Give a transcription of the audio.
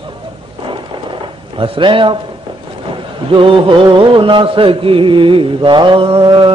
हंस रहे हैं आप? जो हो ना सकी बात।